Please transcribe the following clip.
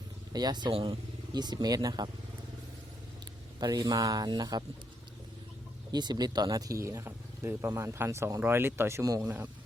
ระยะส่ง 20 เมตรนะครับ ปริมาณนะครับ 20 ลิตรต่อนาทีนะครับ หรือประมาณ 1,200 ลิตรต่อชั่วโมงนะครับ